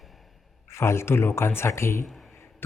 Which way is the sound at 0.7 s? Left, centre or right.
Left.